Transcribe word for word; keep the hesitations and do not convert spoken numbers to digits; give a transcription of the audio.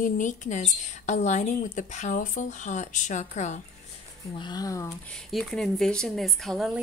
Uniqueness, aligning with the powerful heart chakra. Wow. You can envision this color.